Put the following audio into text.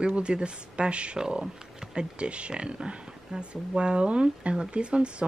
We will do the special edition as well. I love these ones so